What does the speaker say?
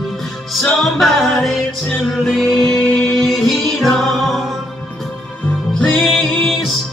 Somebody to lean on. Please.